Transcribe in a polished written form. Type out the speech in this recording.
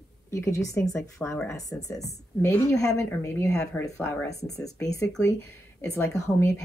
You could use things like flower essences. Maybe you haven't, or maybe you have heard of flower essences. Basically, it's like a homeopathic.